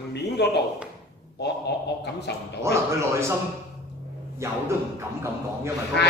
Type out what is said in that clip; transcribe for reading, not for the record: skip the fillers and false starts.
面嗰度，我感受唔到。可能佢內心有都唔敢咁講，因為嗰個。